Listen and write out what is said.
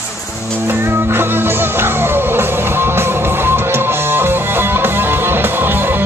You cry like a